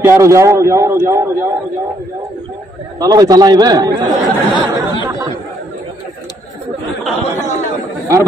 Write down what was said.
तैयार हो जाओ। चलो भाई चला ही।